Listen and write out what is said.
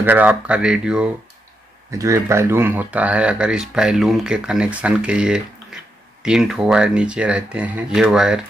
अगर आपका रेडियो जो ये वॉल्यूम होता है, अगर इस वॉल्यूम के कनेक्शन के ये 3 ठो वायर नीचे रहते हैं, ये वायर।